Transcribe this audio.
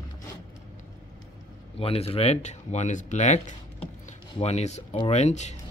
One is red, one is black, one is orange.